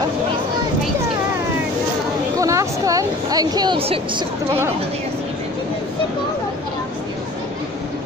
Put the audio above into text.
Go and ask then. I think Caleb's hooked them up.